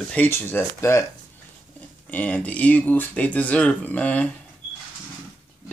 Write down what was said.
The Patriots at that. And the Eagles, they deserve it, man.